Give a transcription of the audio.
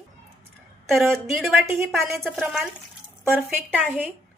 तर 1.5 वाटी हे पाण्याचं प्रमाण परफेक्ट आहे.